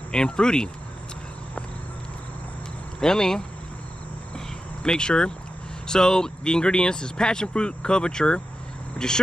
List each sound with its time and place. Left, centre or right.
0.1 s speech: left
3.0 s speech: centre
4.8 s speech: left